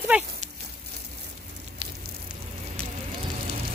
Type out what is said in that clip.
Bye.